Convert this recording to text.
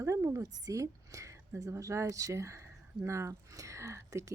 Але молодці, незважаючи на такі.